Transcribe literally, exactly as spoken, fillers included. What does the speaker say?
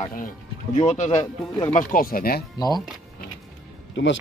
Chodziło o to, że tu jak masz kosę, nie? No. Tu masz.